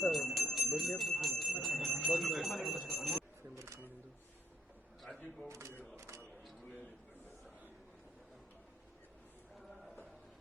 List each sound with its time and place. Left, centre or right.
0.1 s jingle bell: centre
3.5 s single-lens reflex camera: right
5.5 s a sound: right